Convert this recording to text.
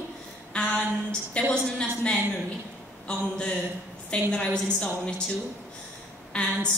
and there wasn't enough memory on the thing that I was installing it to. And